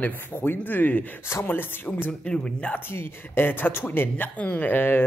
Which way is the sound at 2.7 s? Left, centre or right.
Left.